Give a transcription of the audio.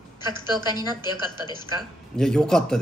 格闘家になってよかったですか？いや、良かった。